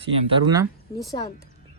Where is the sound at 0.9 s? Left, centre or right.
Centre.